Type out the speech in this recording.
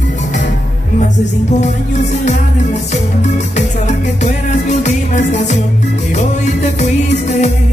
Más de 5 años en la relación, pensaba que tú eras mi última estación, y hoy te fuiste.